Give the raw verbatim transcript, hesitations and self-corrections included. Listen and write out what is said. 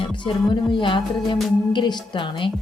ചെറുമോന് യാത്ര ചെയ്യാൻ ഭയങ്കര ഇഷ്ടമാണേ.